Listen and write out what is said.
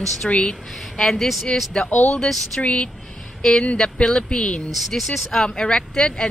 Street, and this is the oldest street in the Philippines. This is erected and